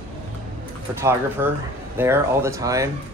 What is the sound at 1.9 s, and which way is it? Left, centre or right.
Speech, centre.